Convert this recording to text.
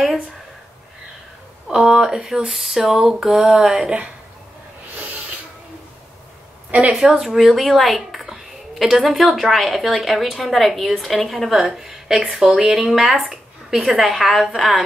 Oh, it feels so good. And it feels really like, it doesn't feel dry. I feel like every time that I've used any kind of a exfoliating mask, because I have